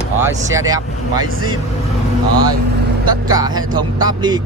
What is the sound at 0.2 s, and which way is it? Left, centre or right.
Speech, centre.